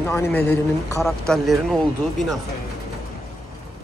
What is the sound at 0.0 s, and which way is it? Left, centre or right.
Speech, centre.